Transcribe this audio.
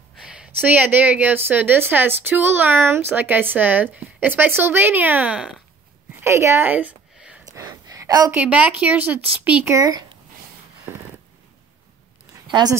So yeah, there you go. So this has two alarms, like I said. It's by Sylvania. Hey guys. Okay, back here's its speaker. Has a